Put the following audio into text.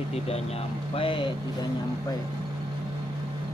Tidak nyampe, tidak nyampe.